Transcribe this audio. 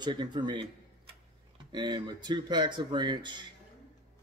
Chicken for me. And with 2 packs of ranch.